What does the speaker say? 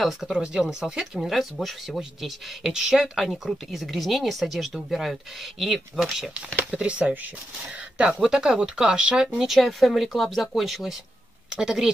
Из которого сделаны салфетки, мне нравится больше всего здесь. И очищают они круто, и загрязнения с одежды убирают. И вообще потрясающе. Так, вот такая вот каша Нечаев Family Club закончилась. Это гречка.